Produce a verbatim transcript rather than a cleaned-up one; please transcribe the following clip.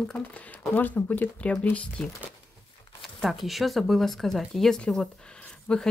Можно будет приобрести. Так, еще забыла сказать, если вот вы